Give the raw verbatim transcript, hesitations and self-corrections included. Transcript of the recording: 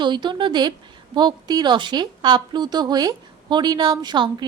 চৈতন্যদেব ভক্তি রসে আপ্লুত হয়ে হরিনাম সংকীর্তন।